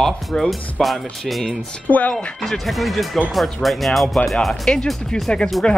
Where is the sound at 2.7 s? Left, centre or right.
Centre.